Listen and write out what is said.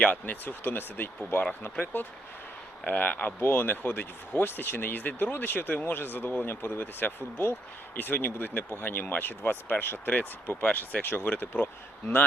П'ятницю, хто не сидить по барах, наприклад, або не ходить в гості чи не їздить до родичів, той може з задоволенням подивитися футбол. І сьогодні будуть непогані матчі. 21:30, по-перше, це якщо говорити про